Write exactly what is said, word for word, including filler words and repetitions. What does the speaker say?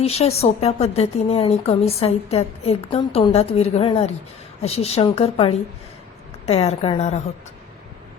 अतिशय सोप्या पद्धतीने आणि कमी साहित्यात एकदम तोंडात विरघळणारी अशी शंकरपाळी तयार करणार आहोत.